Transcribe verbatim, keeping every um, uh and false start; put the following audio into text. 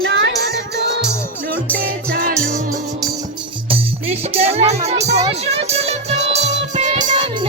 నాయనతో నుంటే చాలు. నిష్కలంక పరిశుద్ధులతో.